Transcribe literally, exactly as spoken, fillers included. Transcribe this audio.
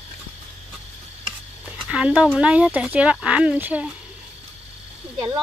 Hắn đâu mà nay để chỉ là ăn chứ.